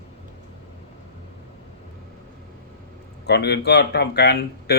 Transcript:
ก่อนอื่นก็ทำการเติ